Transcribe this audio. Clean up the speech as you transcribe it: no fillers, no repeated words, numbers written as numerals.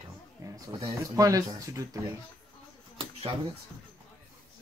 Yeah, so it's pointless to do 3. Extravagance?